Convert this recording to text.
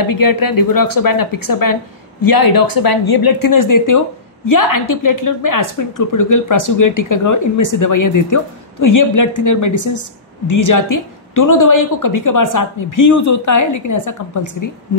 डाबिगैट्रैन, रिवरोक्साबैन, अपिक्साबैन या एडोक्साबैन, ये blood thinners देते हो, या एंटीप्लेटलेट में एस्पिरिन, क्लोपिडोग्रेल, प्रासुग्रेल, टिकाग्रेलर, इनमें से दवाइयाँ देते हो। तो ये blood thinner medicine दी जाती है। दोनों दवाइयों को कभी कभार साथ में भी यूज होता है, लेकिन ऐसा कंपलसरी।